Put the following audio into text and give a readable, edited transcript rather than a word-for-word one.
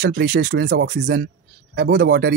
Pressure, students, of oxygen above the water.